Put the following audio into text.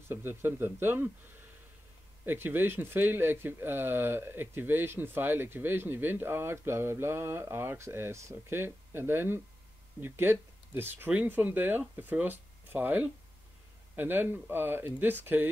Activation fail, activation file activation event args, blah blah blah, args as, okay, and then you get the string from there, the first file, and then in this case.